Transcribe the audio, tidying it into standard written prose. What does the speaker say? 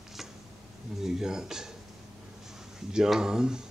And you got John.